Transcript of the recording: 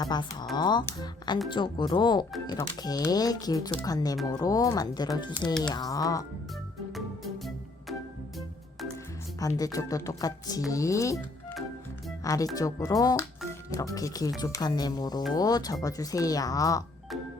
잡아서 안쪽으로 이렇게 길쭉한 네모로 만들어 주세요. 반대쪽도 똑같이 아래쪽으로 이렇게 길쭉한 네모로 접어주세요.